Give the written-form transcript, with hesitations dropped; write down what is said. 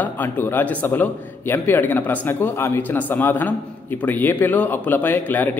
అంటూ రాజ్యసభలో ఎంపీ అడిగిన ప్రశ్నకు ఆమె ఇచ్చిన సమాధానం ఇప్పుడు ఏపీలో అప్పులపై క్లారిటీ.